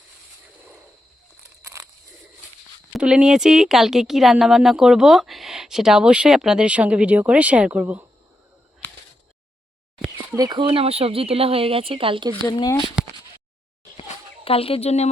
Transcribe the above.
তুলে নিয়েছি। কালকে কি রান্না বান্না করব সেটা অবশ্যই আপনাদের সঙ্গে ভিডিও করে শেয়ার করব। দেখুন আমার সবজি তোলা হয়ে গেছে কালকের জন্যে।